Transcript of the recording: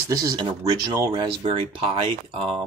This is an original Raspberry Pi.